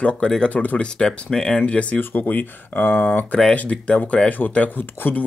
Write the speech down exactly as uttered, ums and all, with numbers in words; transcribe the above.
Lock करेगा थोड़े थोड़े स्टेप्स में, एंड जैसे ही उसको कोई क्रैश दिखता है वो क्रैश होता है, खुद खुद।